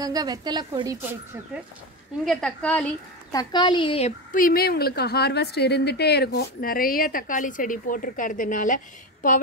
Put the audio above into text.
அங்கங்கே வெத்தலை கொடி போயிட்டுருக்கு. இங்கே தக்காளி எப்பயுமே உங்களுக்கு ஹார்வெஸ்ட் இருந்துகிட்டே இருக்கும். நிறைய தக்காளி செடி போட்டிருக்கிறதுனால.